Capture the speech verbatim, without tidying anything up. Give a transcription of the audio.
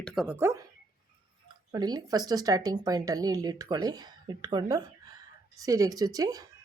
ಇಟ್ಕೋಬೇಕು. ನೋಡಿ, ಇಲ್ಲಿ ಫಸ್ಟು ಸ್ಟಾರ್ಟಿಂಗ್ ಪಾಯಿಂಟಲ್ಲಿ ಇಲ್ಲಿ ಇಟ್ಕೊಳ್ಳಿ. ಇಟ್ಕೊಂಡು ಸೀರೆಗೆ ಚುಚ್ಚಿ.